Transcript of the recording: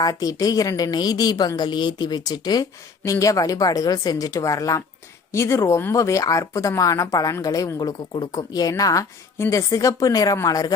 சாத்திட்டு 2 நெய் தீபங்கள் ஏற்றி வச்சுட்டு நீங்கள் வழிபாடுகள் செஞ்சுட்டு வரலாம். இது ரொம்பவே அற்புதமான பலன்களை உங்களுக்கு கொடுக்கும். ஏன்னா இந்த சிகப்பு நிற மலர்கள்.